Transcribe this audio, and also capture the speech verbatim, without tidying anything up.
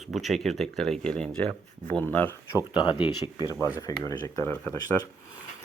Bu çekirdeklere gelince bunlar çok daha değişik bir vazife görecekler arkadaşlar.